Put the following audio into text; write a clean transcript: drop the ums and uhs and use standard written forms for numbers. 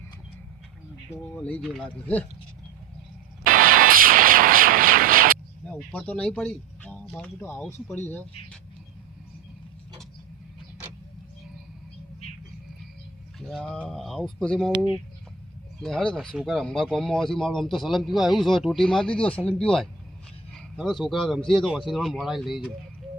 તો લઈ ગયો લાગે છે. લે, ઉપર તો નહીં પડી. આ મારું બેટું આવું શું પડ્યું છે? લે, આ આવું પછી મારું. લે હારે તો છોકરા અંબા કોમમાં આવશે. મારું આમ તો સલમ પીવાય એવું છે, ટોટી મારી દીધી હોય, સલમ પીવાય. ચાલો, છોકરા રમશે તો વસી મોડાઈને લઈ જાઉં.